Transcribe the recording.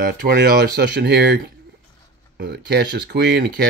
$20 session here. Cash is queen and cash.